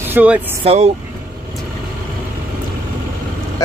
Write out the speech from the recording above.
Short soap.